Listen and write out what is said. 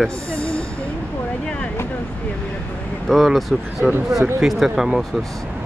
Tenemos que ir por allá, entonces, mira por allá. Todos los surfistas famosos.